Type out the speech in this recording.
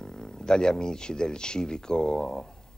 Dagli amici del Civico.